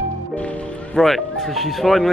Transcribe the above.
Right, so she's finally